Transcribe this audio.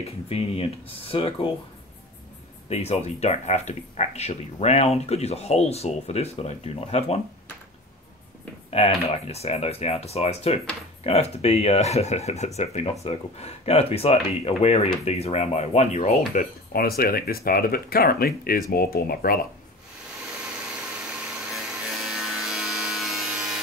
Convenient circle. These obviously don't have to be actually round. You could use a hole saw for this, but I do not have one. And then I can just sand those down to size 2. Gonna have to be, that's definitely not circle. Gonna have to be slightly wary of these around my 1-year-old, but honestly, I think this part of it currently is more for my brother.